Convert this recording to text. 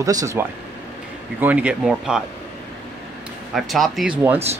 This is why. You're going to get more pot. I've topped these once.